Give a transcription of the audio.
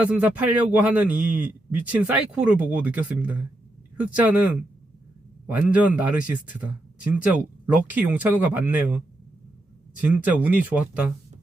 가슴살 팔려고 하는 이 미친 사이코를 보고 느꼈습니다. 흑자는 완전 나르시스트다. 진짜 럭키 용찬우가 맞네요. 진짜 운이 좋았다.